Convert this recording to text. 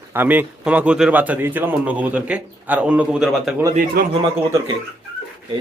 আমি হোমা কবুতরের বাচ্চা দিয়েছিলাম অন্য কবুতরকে, আর অন্য কবুতরের বাচ্চাগুলো দিয়েছিলাম হোমা কবুতরকে। এই।